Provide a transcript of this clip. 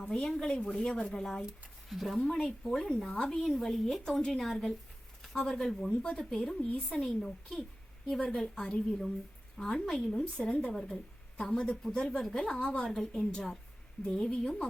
அவயங்களை உடையவர்களாய் பிரம்மனைப் போல நாபியின் வழியே தோன்றினார்கள். அவர்கள் 9 பேரும் ஈசனை நோக்கி, இவர்கள் அறிவிலும் ஆண்மையிலும் சிறந்தவர்கள், தமது புதல்வர்கள் ஆவார்கள் என்றார். தேவியும்.